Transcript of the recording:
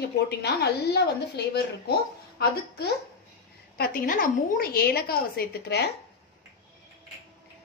போட்டிங்கன்னா நல்லா வந்து ஃப்ளேவர் இருக்கும். அதுக்கு பார்த்தீங்கன்னா நான் 3 ஏலக்காவை சேர்த்துக்கிறேன்.